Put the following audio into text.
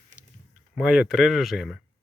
Має три режими.